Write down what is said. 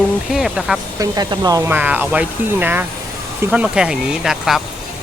รุงเทพนะครับ เป็นการจำลองมาเอาไว้ที่นะซีคอนบางแคแห่งนี้นะครับ